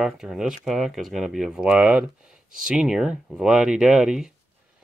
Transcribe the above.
In this pack is going to be a Vlad Senior, Vladdy Daddy.